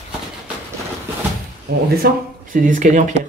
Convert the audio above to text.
On descend? C'est des escaliers en pierre.